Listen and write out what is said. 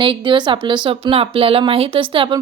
एक दिवस आपलं स्वप्न आपल्याला माहीत असते आपण.